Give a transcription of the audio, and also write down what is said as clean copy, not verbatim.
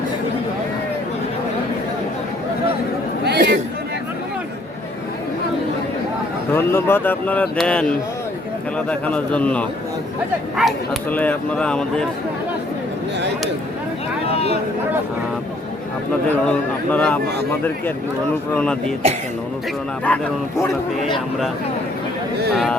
ধন্যবাদ আপনারা দেন খেলা দেখানোর জন্য। আসলে আপনারা আমাদের আপনারা আমাদেরকে আর কি অনুপ্রেরণা দিয়ে থাকেন। অনুপ্রেরণা, আপনাদের অনুপ্রেরণা পেয়ে আমরা।